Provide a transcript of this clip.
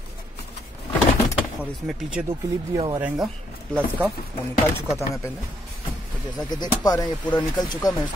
और इसमें पीछे दो क्लिप दिया हुआ रहेगा प्लस का, वो निकाल चुका था मैं पहले। तो जैसा कि देख पा रहे हैं ये पूरा निकल चुका। मैं।